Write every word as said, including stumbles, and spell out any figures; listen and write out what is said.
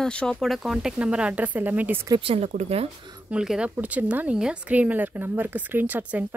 ஷாப்போட contact number, address எல்லாமே டிஸ்கிரிப்ஷனில் கொடுக்குறேன். உங்களுக்கு எதாவது பிடிச்சிருந்தா நீங்கள் ஸ்க்ரீன் மேலே இருக்க நம்பருக்கு ஸ்க்ரீன்ஷாட் சென்ட்.